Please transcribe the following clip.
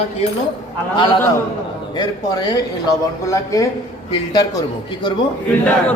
কি হলো? আলাদা হলো। এরপরে এই লবণগুলাকে ফিল্টার করব। কি করব?